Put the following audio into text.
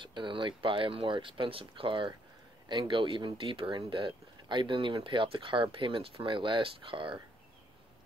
And then, like, buy a more expensive car and go even deeper in debt. I didn't even pay off the car payments for my last car.